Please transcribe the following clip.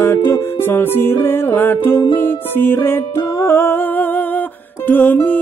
Do, sol, si, re, la, do, mi, si, re, do, do, mi.